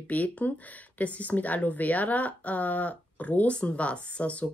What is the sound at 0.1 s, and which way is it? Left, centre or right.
A woman's voice, left.